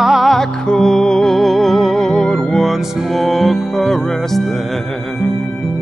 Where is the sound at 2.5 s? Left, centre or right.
Centre.